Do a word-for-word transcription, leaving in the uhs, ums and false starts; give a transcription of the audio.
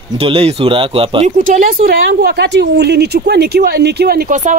Nitolee hii sura yako hapa. Nikutolee sura yangu wakati ulinichukua nikiwa nikiwa niko sawa.